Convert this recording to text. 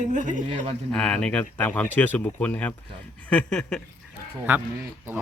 พรุ่งนี้วันที่1 นี่ก็ตามความเชื่อส่วนบุคคลนะครับ ครับ โชค ครับ พรุ่งนี้ต้อง